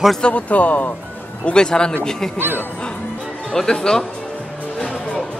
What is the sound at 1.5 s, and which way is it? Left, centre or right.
Speech, centre.